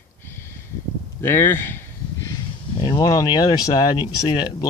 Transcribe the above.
There, and one on the other side. You can see that